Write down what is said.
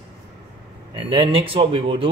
And then next what we will do